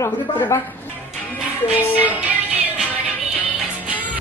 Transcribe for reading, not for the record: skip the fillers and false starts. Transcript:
Put it back.